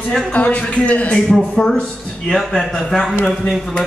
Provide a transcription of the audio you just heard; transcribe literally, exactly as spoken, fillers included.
tenth, Chords for Kids. April first. Yep, at the fountain opening for.